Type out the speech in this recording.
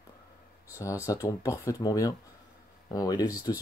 Ça tourne parfaitement bien. Bon, il existe aussi